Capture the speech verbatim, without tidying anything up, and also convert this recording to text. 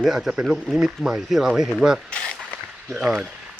นี่อาจจะเป็นลูกนิมิตใหม่ที่เราให้เห็นว่า เอ่อ